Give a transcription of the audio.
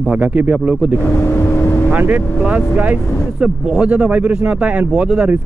भगा के भी आप लोगों को दिखा। 100 प्लस गाइस, इससे बहुत ज़्यादा वाइब्रेशन आता है एंड बहुत ज़्यादा रिस्क।